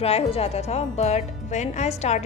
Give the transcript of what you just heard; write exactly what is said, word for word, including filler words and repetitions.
Dry हो जाता था, but when I started.